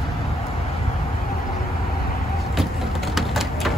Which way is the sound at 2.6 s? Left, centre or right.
Centre.